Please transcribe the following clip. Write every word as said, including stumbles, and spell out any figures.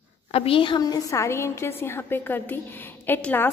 अब ये हमने सारी एंट्रीज यहाँ पे कर दी। At last.